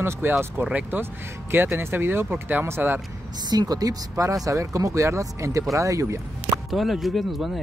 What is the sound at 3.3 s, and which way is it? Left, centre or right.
Speech, right.